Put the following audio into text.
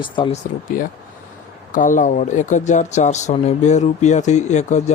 45 રૂપિયા. કાલાવડ 1402 રૂપિયાથી 1000.